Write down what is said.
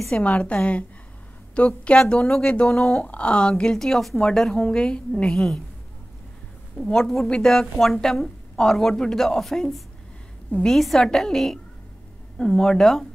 से मारता है, तो क्या दोनों के दोनों guilty of murder होंगे? नहीं। What would be the quantum or what would be the offence? B certainly murder.